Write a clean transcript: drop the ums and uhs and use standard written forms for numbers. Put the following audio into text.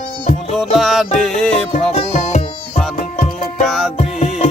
ভুলো না রে ভব ভ্রান্ত কাজে।